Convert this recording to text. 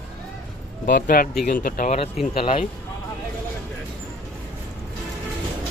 বদ্রার দিগন্ত টাওয়ারের তিনতলায়।